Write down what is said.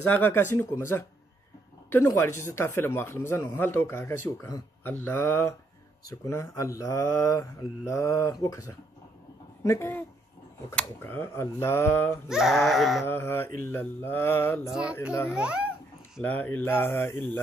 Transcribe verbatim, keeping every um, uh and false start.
زه هغه عکاسي نه کوم، ځه. ته نه غواړې چې زه تا فلم واخلم، ځه نو هلته وکړه، عکاسي وکړه. الله سکونه، الله الله وکړه، ځه نه کوي، وکړه وکړه. الله لا اله الا الله، لا اله لا اله الا.